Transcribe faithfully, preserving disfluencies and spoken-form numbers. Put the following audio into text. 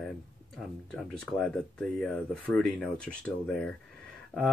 And I'm, I'm just glad that the, uh, the fruity notes are still there. Uh,